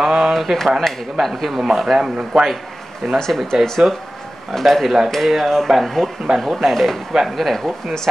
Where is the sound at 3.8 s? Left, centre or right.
Right.